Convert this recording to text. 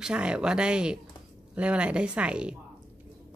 ชายว่าได้ เรียกว่าอะไรได้ใส่